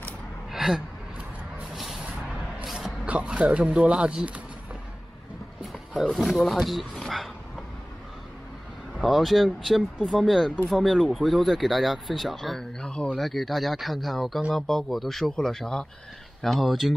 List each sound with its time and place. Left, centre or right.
0.5 s gasp: centre
2.6 s music: centre
3.1 s speech: centre
5.6 s speech: centre
9.0 s speech: centre